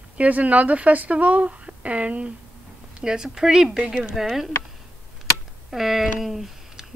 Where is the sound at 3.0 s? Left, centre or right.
Centre.